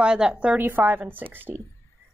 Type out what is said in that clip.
That 35 and 60.